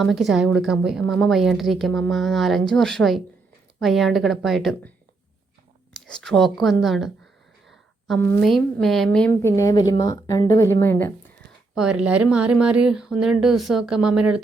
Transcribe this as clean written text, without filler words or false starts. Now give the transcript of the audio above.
അമ്മയ്ക്ക് ചായ കൊടുക്കാൻ പോയി. അമ്മാമ്മ വയ്യാണ്ടിരിക്കുക. അമ്മ 4-5 വർഷമായി വയ്യാണ്ട് കിടപ്പായിട്ട്, സ്ട്രോക്ക് വന്നതാണ്. അമ്മയും മേമയും പിന്നെ വലിയമ്മ, 2 വലിയമ്മയുണ്ട്. അപ്പോൾ അവരെല്ലാവരും മാറി മാറി 1-2 ദിവസമൊക്കെ അമ്മാമ്മേടെ അടുത്ത്.